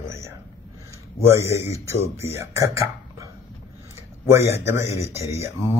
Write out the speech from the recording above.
Waayahay, Etoobiya ka kac. Waayahay, haddaba Eritrea.